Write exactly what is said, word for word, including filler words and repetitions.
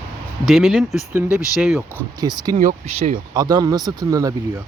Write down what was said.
Demirin üstünde bir şey yok. Keskin yok, bir şey yok. Adam nasıl tırmanabiliyor?